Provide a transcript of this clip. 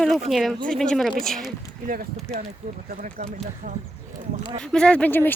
Lub nie wiem, coś będziemy robić. Ile razy to pijany, kurwa, tam rękami na sam. My zaraz będziemy.